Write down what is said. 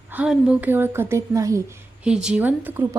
हा अनुभव केवळ कथेत नाही, ही जिवंत कृपा.